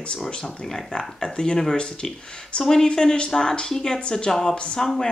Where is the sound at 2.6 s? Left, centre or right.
Centre.